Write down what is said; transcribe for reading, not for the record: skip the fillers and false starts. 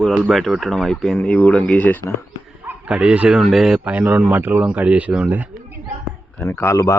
కూరలు బయట పెట్టడం అయిపోయింది. ఇవి కూడా గీసేసిన, కట్ చేసేది ఉండే, పైన రెండు మట్టలు కూడా కట్ చేసేది ఉండే, కానీ కాళ్ళు బాగా.